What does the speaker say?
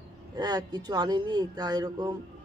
হ্যাঁ, কিছু আনিনি, তা এরকম।